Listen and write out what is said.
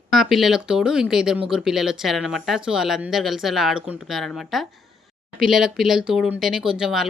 మా పిల్లలకు తోడు ఇంకా ఇద్దరు ముగ్గురు పిల్లలు వచ్చారనమాట. సో వాళ్ళందరూ కలిసి అలా ఆడుకుంటున్నారనమాట. పిల్లలకు పిల్లలు తోడు ఉంటేనే కొంచెం వాళ్ళు.